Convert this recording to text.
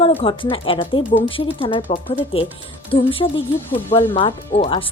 ঘটনা এড়াতে বংশীহারী থানার পক্ষ থেকে ধুমসাদিঘি ফুটবল মাঠ ও